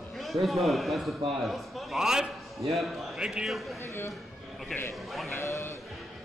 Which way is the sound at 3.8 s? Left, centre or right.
Left.